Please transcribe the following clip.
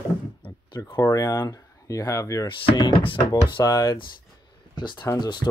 The Corian. You have your sinks on both sides. Just tons of storage.